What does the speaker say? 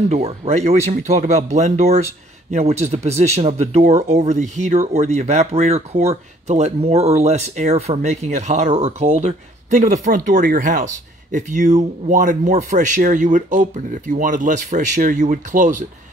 Door, right? You always hear me talk about Blendoors, you know, which is the position of the door over the heater or the evaporator core to let more or less air from making it hotter or colder. Think of the front door to your house. If you wanted more fresh air, you would open it. If you wanted less fresh air, you would close it.